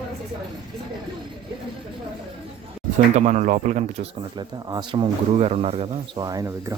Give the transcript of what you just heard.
So ఇంకా మనం లోపల కనుక చూసుకున్నట్లయితే ఆశ్రమం గురువు గారు ఉన్నారు కదా, సో ఆయన విగ్రహం.